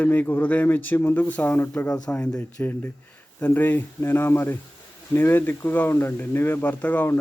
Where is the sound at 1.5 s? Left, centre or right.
Left.